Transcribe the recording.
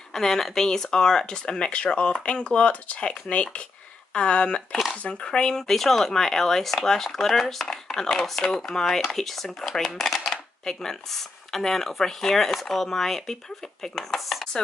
And then these are just a mixture of Inglot, Technique, Peaches and Cream. These are all like my LA Splash glitters and also my Peaches and Cream pigments. And then over here is all my BPerfect pigments. So